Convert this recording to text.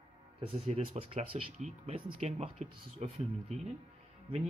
Das ist ja das, was klassisch eh meistens gern gemacht wird, das ist Öffnen und Dehnen. Wenn